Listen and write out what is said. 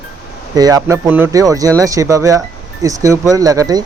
এই আপনার পণ্যটি অরিজিনাল না, সেভাবে স্ক্রিনের উপরে লেখাটি।